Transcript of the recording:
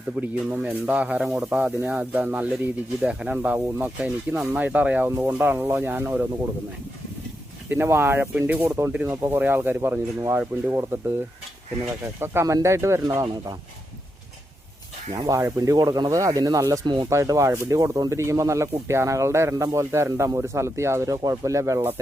പിടിക്കുന്നു, എന്താഹാരം കൊടുത്താൽ അതിന് നല്ല രീതിക്ക് ദഹനം ഉണ്ടാവും എന്നൊക്കെ എനിക്ക് നന്നായിട്ട് അറിയാവുന്നതുകൊണ്ടാണല്ലോ ഞാൻ ഓരോന്ന് കൊടുക്കുന്നത്. പിന്നെ വാഴപ്പിണ്ടി കൊടുത്തോണ്ടിരുന്നപ്പോൾ കുറേ ആൾക്കാർ പറഞ്ഞിരുന്നു വാഴപ്പിണ്ടി കൊടുത്തിട്ട് പിന്നെ ഇതൊക്കെ ഇപ്പോൾ കമൻറ്റായിട്ട് വരുന്നതാണ് കേട്ടോ. ഞാൻ വാഴപ്പിണ്ടി കൊടുക്കണത് അതിന് നല്ല സ്മൂത്തായിട്ട് വാഴപ്പിണ്ടി കൊടുത്തുകൊണ്ടിരിക്കുമ്പോൾ നല്ല കുട്ടിയാനകളുടെ എരണ്ടം പോലത്തെ എരണ്ടം, ഒരു സ്ഥലത്ത് യാതൊരു കുഴപ്പമില്ല, വെള്ളത്തെ.